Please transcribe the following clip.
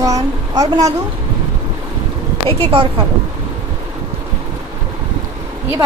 और बना दूँ? एक एक और खा लो। ये।